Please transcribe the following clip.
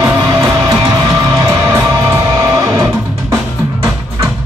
(no speech)